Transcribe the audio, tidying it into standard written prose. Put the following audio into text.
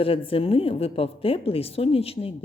Серед зими випав теплий сонячний день.